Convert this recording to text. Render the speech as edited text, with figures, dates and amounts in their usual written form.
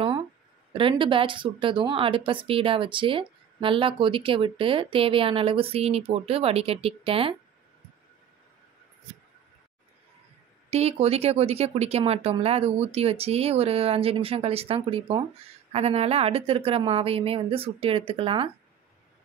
2 batch சுட்டதும் அடுப்பை ஸ்பீடாக வச்சு நல்லா கொதிக்க விட்டு தேவையான அளவு சீனி போட்டு வடிகட்டிக்கிட்டேன். டீ கொதிக்க கொதிக்க குடிக்க மாட்டோம்ல, அது ஊற்றி வச்சு ஒரு 5 நிமிஷம் கழித்து தான் குடிப்போம். அதனால் அடுத்து இருக்கிற மாவையுமே வந்து சுட்டு எடுத்துக்கலாம்.